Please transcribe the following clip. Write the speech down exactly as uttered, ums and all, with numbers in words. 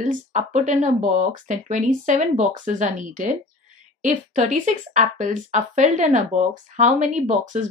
Are put in a box, then twenty-seven boxes are needed. If thirty-six apples are filled in a box, how many boxes